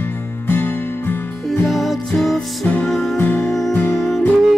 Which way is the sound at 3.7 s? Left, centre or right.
Left.